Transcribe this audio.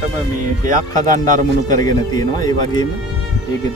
මේ ගෙයක් හදන්න අරමුණු කරගෙන තියෙනවා. ඒ වගේම ඒ.